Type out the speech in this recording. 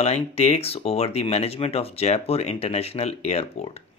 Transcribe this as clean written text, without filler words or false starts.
Takes over the management of Jaipur International Airport.